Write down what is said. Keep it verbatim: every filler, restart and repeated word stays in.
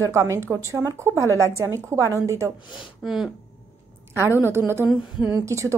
Comment করছো, আমার খুব ভালো লাগছে, আমি খুব আনন্দিত। আরও নতুন নতুন কিছু।